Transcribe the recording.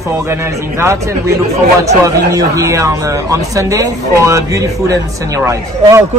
For organizing that, and we look forward to having you here on Sunday for a beautiful and sunny ride. Oh, cool.